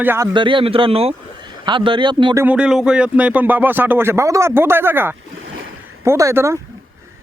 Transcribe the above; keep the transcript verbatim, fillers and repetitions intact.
म्हणजे हा दर्या मित्रांनो, हा दर्यात मोठे मोठे लोक येत नाही, पण बाबा साठ वर्ष. बाबा, तुम्हाला पोहता येतं का? पोहता येतं ना?